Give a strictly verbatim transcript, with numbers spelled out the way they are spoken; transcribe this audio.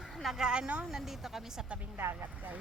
Nagaano, nandito kami sa tabing dagat, guys.